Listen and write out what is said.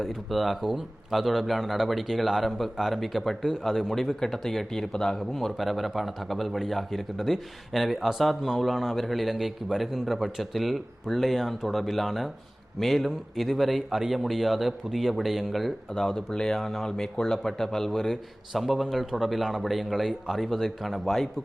இருப்பதாகவும் அது தொடர்பிலான நடவடிக்கைகள் ஆரம்பிக்கப்பட்டு அது முடிவு கட்டத்தை எட்டியிருப்பதாகவும் ஒரு பரபரப்பான தகவல் வெளியாகி இருக்கின்றது. எனவே அசாத் மௌலானா அவர்கள் இலங்கைக்கு வருகின்ற பட்சத்தில் பிள்ளையான் தொடர்பிலான மேலும் இதுவரை அறிய முடியாத புதிய விடயங்கள், அதாவது பிள்ளையானால் மேற்கொள்ளப்பட்ட பல்வேறு சம்பவங்கள் தொடர்பிலான விடயங்களை அறிவதற்கான வாய்ப்பு.